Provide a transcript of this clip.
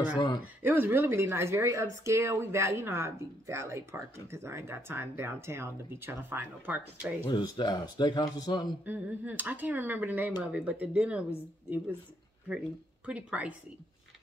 Restaurant. It was really, really nice. Very upscale. We valet, you know, I be valet parking because I ain't got time downtown to be trying to find no parking space. What is it, steakhouse or something? Mm-hmm. I can't remember the name of it, but the dinner was pretty, pretty pricey.